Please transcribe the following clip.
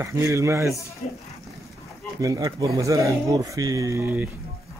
تحميل الماعز من أكبر مزارع البور في.